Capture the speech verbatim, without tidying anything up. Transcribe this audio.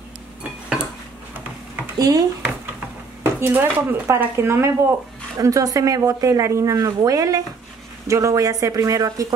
Y, y luego, para que no me bo-, no se me bote la harina, no vuele, yo lo voy a hacer primero aquí con